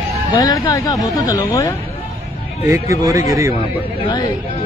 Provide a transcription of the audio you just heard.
वह लड़का है क्या? वो तो चलो गया। एक की बोरी गिरी वहाँ पर। नहीं।